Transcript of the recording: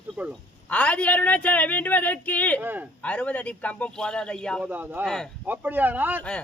கொள்ளும். ஆதி அருணாச்சல வேண்டுவதற்கு 60 அடி கம்பம் போதாது ஐயா. போதாதா? அப்படியானால்.